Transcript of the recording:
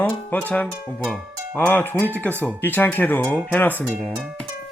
거참, 뭐야. 아, 종이 뜯겼어. 귀찮게도 해놨습니다.